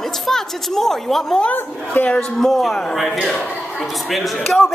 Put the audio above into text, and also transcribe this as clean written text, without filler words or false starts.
It's Fox. It's more. You want more? There's more. Right here with the spin jet. Go.